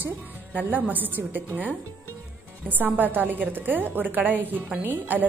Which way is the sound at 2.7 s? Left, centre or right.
Right.